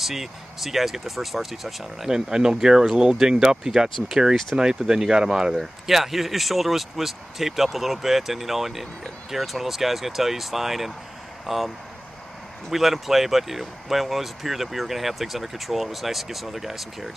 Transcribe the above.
See guys get their first varsity touchdown tonight. And I know Garrett was a little dinged up. He got some carries tonight, but then you got him out of there. Yeah, his shoulder was taped up a little bit, and you know, and Garrett's one of those guys going to tell you he's fine, and we let him play, but you know, when it was appeared that we were going to have things under control, it was nice to give some other guys some carries.